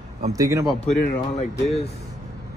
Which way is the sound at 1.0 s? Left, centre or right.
Left.